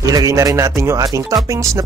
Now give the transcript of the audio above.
Ilagay na rin natin yung ating toppings na